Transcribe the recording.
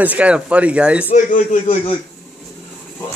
It's kind of funny, guys. Look, look, look, look, look.